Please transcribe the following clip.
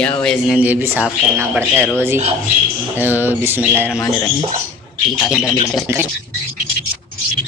हुआ है इसने, ये भी साफ़ करना पड़ता है रोज़ ही। बिस्मिल्लाहिर्रहमानिर्रहीम।